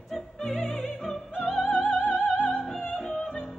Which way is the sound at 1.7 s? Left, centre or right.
Centre.